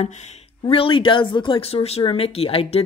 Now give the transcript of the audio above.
Really does look like Sorcerer Mickey. I did